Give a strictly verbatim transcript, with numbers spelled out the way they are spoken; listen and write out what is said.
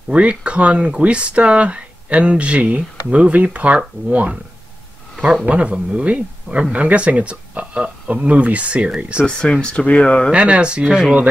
Reconguista N G Movie Part one. Part one of a movie? I'm, I'm guessing it's a, a, a movie series. This seems to be a... And as usual,